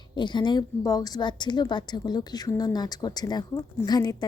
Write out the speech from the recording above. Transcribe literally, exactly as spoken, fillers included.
এখানে বক্স বাজছিল, বাচ্চাগুলো কি সুন্দর নাচ করছে দেখো গানের।